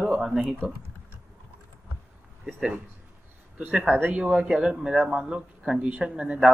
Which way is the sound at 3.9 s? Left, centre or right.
Right.